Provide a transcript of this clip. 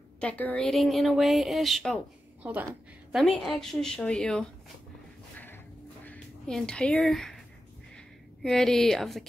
Decorating in a way-ish. Oh, hold on. Let me actually show you the entire ready of the